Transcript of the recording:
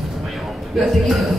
You are taking a